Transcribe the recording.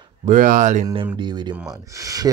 Brawling dem deal wid him, man. Shell.